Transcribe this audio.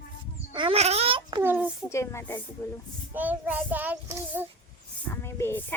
જય માતાજી બોલો. અમે બેઠા.